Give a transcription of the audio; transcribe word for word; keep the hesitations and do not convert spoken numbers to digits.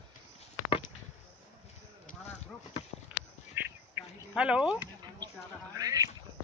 Hello.